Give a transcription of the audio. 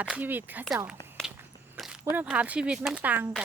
ชีวิตเขาเจ้า คุณภาพชีวิตมันต่างกัน